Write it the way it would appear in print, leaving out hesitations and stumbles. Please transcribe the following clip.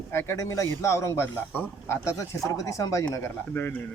अकॅडमीला घेतला औरंगाबादला, आताचा छत्रपती संभाजीनगरला. नाही.